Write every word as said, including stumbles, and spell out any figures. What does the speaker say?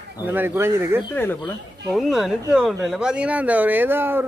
இந்த மாதிரி குறைஞ்சிருக்கு. எத்தனை இல்லை போல உண்மை நிறுத்த இல்லை. பார்த்தீங்கன்னா அந்த ஒரு ஏதோ ஒரு.